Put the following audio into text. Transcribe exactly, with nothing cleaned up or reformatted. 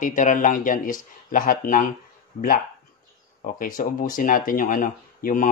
Titira lang dyan is lahat ng black. Okay, so ubusin natin yung ano, yung mga